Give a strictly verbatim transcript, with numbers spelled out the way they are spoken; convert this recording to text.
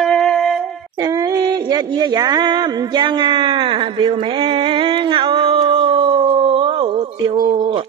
Yết ye yam giang à biểu mẹ ngao tiêu.